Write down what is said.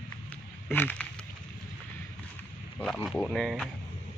Lampune.